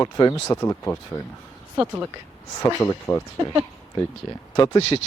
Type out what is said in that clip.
Portföy mü, satılık portföy mü? Satılık. Satılık portföy. Peki. Satış için.